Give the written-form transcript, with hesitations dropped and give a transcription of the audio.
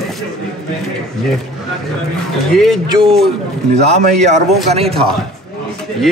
ये जो निज़ाम है ये अरबों का नहीं था। ये।